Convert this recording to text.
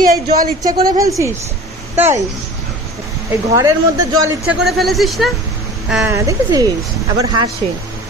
এই জল ইচ্ছা করে ফেলছিস? তাই এই ঘরের মধ্যে জল ইচ্ছা করে ফেলেছিস না? হ্যাঁ দেখেছিস, আবার হাসে।